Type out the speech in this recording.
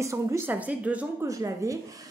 Descendu, ça faisait 2 ans que je l'avais.